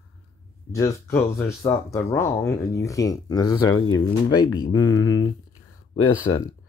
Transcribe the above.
Just because there's something wrong and you can't necessarily give him a baby. Mm-hmm. Listen.